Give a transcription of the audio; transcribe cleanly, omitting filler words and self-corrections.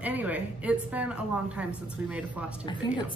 Anyway, it's been a long time since we made a Flosstube video. I think it's